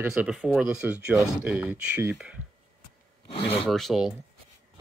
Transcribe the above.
Like I said before, this is just a cheap universal.